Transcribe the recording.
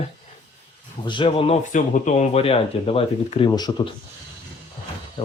Вже воно все в готовому варіанті. Давайте відкриємо, що тут.